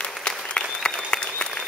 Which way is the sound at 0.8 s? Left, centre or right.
Left.